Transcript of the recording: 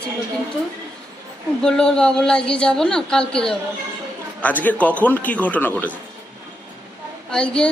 ছিল, কিন্তু বললো ওর বাবা বললো আজকে যাবো না, কালকে যাবো। আজকে কখন কি ঘটনা ঘটেছে? আজকে।